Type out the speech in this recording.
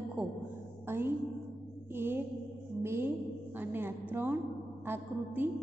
લખો. અહીં 1, 2 અને આ 3 આકૃતિ.